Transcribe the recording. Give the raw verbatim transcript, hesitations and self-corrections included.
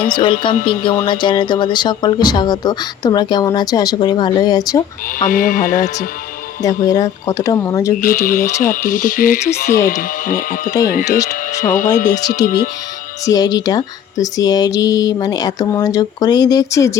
Welcome Pinki Muna চ্যানেলে তোমাদের সকলকে স্বাগত। তোমরা কেমন আছো? আশা করি ভালোই আছো, আমিও ভালো আছি। দেখো এরা কতটা মনোযোগ দিয়ে টিভি দেখছে। আর টিভিতে কী হচ্ছে, সিআইডি, মানে এতটা ইন্টারেস্ট সহকারে দেখছি টিভি সিআইডিটা। তো সিআইডি মানে এত মনোযোগ করেই দেখছে যে।